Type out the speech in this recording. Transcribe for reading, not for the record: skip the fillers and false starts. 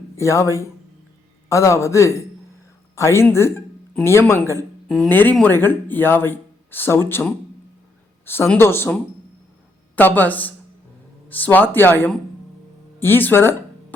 யாவை? அதாவது 5 நியமங்கள், நெறிமுறைகள் யாவை? சௌச்சம், சந்தோஷம், தபஸ், சுவாத்தியாயம், ஈஸ்வர.